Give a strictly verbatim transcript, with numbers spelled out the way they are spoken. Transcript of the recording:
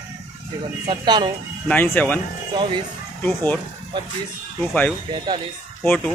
સત્તાણું Nine seven ચોવીસ two four પચીસ two five બેતાલીસ four two.